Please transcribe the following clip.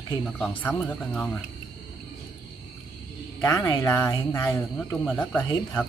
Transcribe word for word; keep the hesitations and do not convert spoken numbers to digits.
Khi mà còn sống rất là ngon rồi. Cá này là hiện tại nói chung là rất là hiếm thật.